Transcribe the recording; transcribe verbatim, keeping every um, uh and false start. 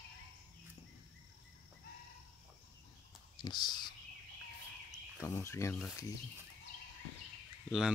Estamos viendo aquí la